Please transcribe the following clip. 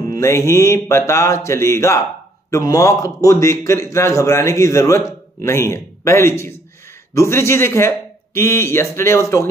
नहीं पता चलेगा। तो मॉक को देखकर इतना घबराने की जरूरत नहीं है, पहली चीज। दूसरी चीज एक है कि yesterday I was talking